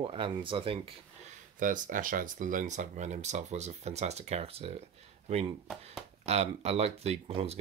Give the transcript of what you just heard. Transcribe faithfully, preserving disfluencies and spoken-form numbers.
And I think that Ashad's the Lone Cyberman himself was a fantastic character. I mean, um, I liked the Horns.